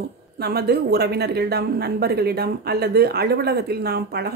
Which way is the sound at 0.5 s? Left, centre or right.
Right.